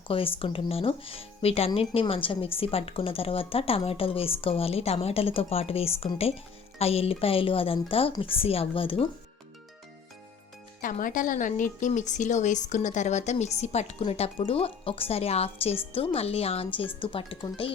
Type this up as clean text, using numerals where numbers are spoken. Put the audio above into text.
తక్కువ వేసుకుంటున్నాను. వీటన్నిటిని మంచిగా మిక్సీ పట్టుకున్న తర్వాత టమాటాలు వేసుకోవాలి. టమాటాలతో పాటు వేసుకుంటే ఆ ఎల్లిపాయలు అదంతా మిక్సీ అవ్వదు. టమాటాలను అన్నింటినీ మిక్సీలో వేసుకున్న తర్వాత మిక్సీ పట్టుకునేటప్పుడు ఒకసారి ఆఫ్ చేస్తూ మళ్ళీ ఆన్ చేస్తూ పట్టుకుంటే.